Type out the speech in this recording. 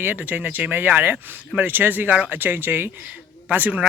တစ်ကြိမ်နှစ်ကြိမ်ပဲရတယ်။ဒါပေမဲ့ Chelsea ကတော့အကြိမ်ကြိမ်ဘာစီလိုနာ။